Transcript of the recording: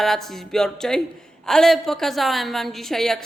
Instalacji zbiorczej, ale pokazałem wam dzisiaj, jak